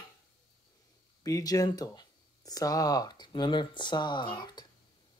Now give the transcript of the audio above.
Be gentle. Soft. Remember, soft.